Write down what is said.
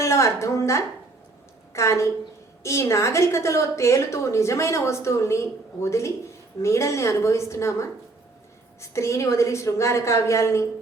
అర్థం ఉందా? కానీ ఈ నాగరికతలో తేలుతూ నిజమైన వస్తువుల్ని వదిలి నీడల్ని అనుభవిస్తున్నామా? స్త్రీని వదిలి శృంగార కావ్యాల్ని,